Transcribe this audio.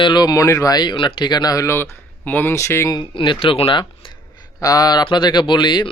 হলো মনির ভাই, ওনার ঠিকানা হলো ময়মনসিংহ নেত্রকোনা। আর আপনাদেরকে বলি,